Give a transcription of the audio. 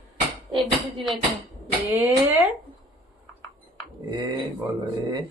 ABCD লেখো। এ। এ বলো, এ।